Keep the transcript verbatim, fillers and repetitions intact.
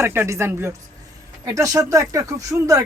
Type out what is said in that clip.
একটা design viewers. এটার সাথে একটা খুব সুন্দর।